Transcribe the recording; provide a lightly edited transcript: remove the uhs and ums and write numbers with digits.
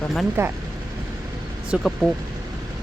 มันก็สกปรก